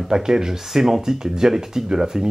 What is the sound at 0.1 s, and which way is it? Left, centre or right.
Speech, centre.